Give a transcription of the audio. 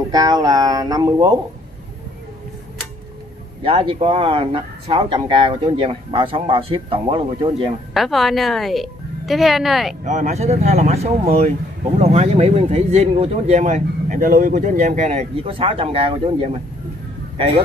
Cao là 54. Giá chỉ có 600k cô chú anh chị em, bao sống bao ship toàn quốc luôn cô chú anh chị em. Ở anh ơi. Tiếp theo anh ơi. Rồi mã số tiếp theo là mã số 10, cũng là hoa với Mỹ nguyên thủy zin cô chú anh chị em ơi. Em cho lưu cô chú anh chị em cây này chỉ có 600k cô chú anh chị em ơi. Cây rất